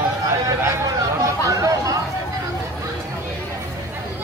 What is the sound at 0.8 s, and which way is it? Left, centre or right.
Chatter, right.